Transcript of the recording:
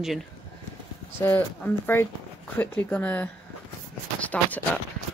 Engine. So I'm very quickly gonna start it up.